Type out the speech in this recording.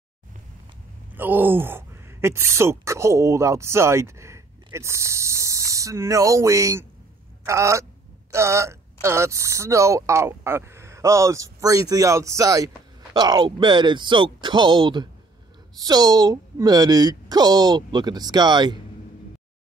Oh, it's so cold outside. It's snowing. Snow out. Oh, it's freezing outside. Oh man, it's so cold. So many cold. Look at the sky.